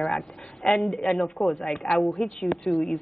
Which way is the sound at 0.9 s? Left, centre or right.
Left.